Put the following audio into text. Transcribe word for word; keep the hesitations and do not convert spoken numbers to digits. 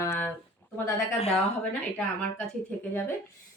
তোমার দাদাকে আর দেওয়া হবে না, এটা আমার কাছেই থেকে যাবে।